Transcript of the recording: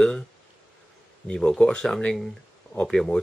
Nivågårdssamlingen og bliver modtaget.